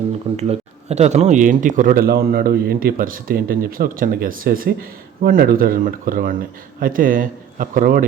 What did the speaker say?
కుంట్లో. అయితే అతను ఏంటి కుర్రోడు ఎలా ఉన్నాడు, ఏంటి పరిస్థితి ఏంటి అని చెప్పి ఒక చిన్న గెస్ చేసి వాడిని అడుగుతాడు అనమాట కుర్రవాడిని. అయితే ఆ కుర్రవాడు.